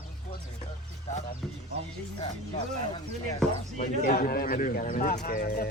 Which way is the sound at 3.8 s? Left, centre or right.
Left.